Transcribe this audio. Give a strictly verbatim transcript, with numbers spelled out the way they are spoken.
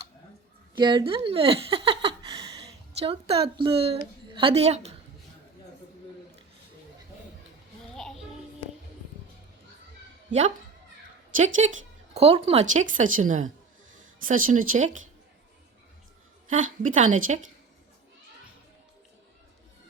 Gördün mü? Çok tatlı. Hadi yap. Yap. Çek çek. Korkma, çek saçını. Saçını çek. Heh, bir tane çek.